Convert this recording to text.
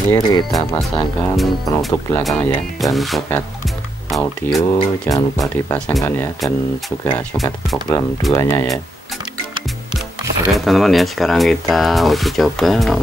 Terakhir kita pasangkan penutup belakang ya, dan soket audio jangan lupa dipasangkan ya, dan juga soket program duanya ya. Oke teman-teman ya, sekarang kita uji coba.